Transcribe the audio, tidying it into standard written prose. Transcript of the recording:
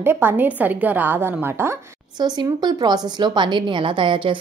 అంటే పన్నీర్ సరిగ్గా రాదనమాట. సో సింపుల్ ప్రాసెస్లో పన్నీర్ని ఎలా తయారు